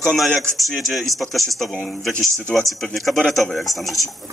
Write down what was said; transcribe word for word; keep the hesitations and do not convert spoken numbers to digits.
Dokona, jak przyjedzie i spotka się z tobą w jakiejś sytuacji pewnie kabaretowej, jak znam życie.